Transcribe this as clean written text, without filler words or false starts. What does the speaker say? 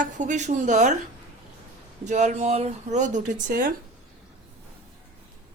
খুবই সুন্দর, জলমল রোদ উঠেছে।